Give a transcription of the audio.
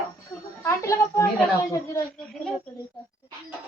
आंटीला का पांढरा केशर दिला?